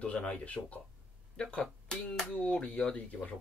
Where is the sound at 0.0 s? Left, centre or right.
Left.